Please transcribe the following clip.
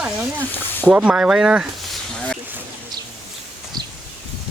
ครูอ๊อฟหมายไว้นะ